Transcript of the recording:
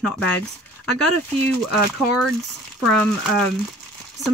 Not bags. I got a few cards from some